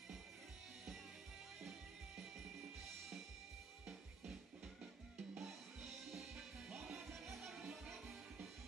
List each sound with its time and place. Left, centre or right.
5.4 s music: centre